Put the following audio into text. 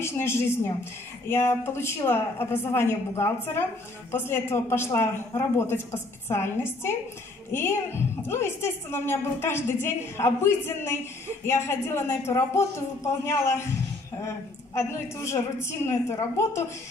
Личной жизнью. Я получила образование бухгалтера, после этого пошла работать по специальности. И, ну, естественно, у меня был каждый день обыденный. Я ходила на эту работу, выполняла одну и ту же рутинную эту работу.